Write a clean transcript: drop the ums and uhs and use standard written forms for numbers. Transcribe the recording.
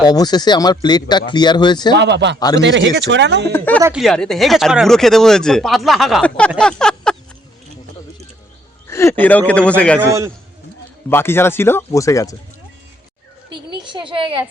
অবশেষে আমার প্লেটটা ক্লিয়ার হয়েছে। বাহ বাহ বাহ। আর মিষ্টি এসেছে। হেগে ছড়ানো কোথায় ক্লিয়ার? এতে হেগে ছড়ানো। আর বুড়ো খেতে বসেছে। পাতলা হাগা। এরাও খেতে বসে গেছে, বাকি যারা ছিল বসে গেছে। পিকনিক শেষ হয়ে গেছে।